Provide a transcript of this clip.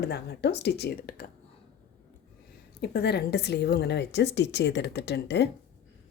ഇവിടുന്ന് അങ്ങോട്ടും സ്റ്റിച്ച് ചെയ്തെടുക്കാം. ഇപ്പോൾ ഇത് രണ്ട് സ്ലീവും ഇങ്ങനെ വെച്ച് സ്റ്റിച്ച് ചെയ്തെടുത്തിട്ടുണ്ട്.